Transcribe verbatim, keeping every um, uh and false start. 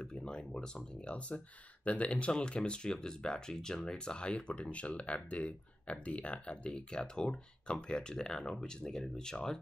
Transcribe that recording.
Be a nine volt or something else. Then the internal chemistry of this battery generates a higher potential at the at the at the cathode compared to the anode, which is negatively charged.